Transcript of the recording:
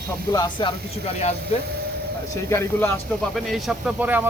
সবগুলো আছে, আরো কিছু গাড়ি আসবে, সেই গাড়িগুলো আসতেও পাবেন এই সপ্তাহ পরে।